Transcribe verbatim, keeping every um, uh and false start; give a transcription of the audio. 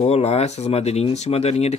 Colar essas madeirinhas em cima da linha de